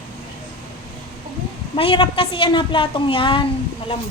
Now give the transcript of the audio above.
Mahirap kasi yan na platong yan. Malambot.